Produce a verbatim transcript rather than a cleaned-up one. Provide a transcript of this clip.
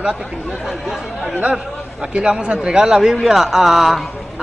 Que Iglesia de Jocelyn Aguilar. Aquí le vamos a entregar la Biblia a